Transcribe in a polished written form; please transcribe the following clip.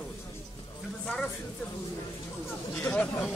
Це ви зараз це?